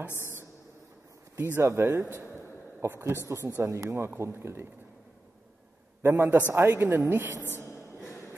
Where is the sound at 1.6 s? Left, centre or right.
Right.